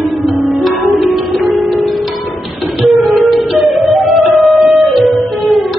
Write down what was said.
(no speech)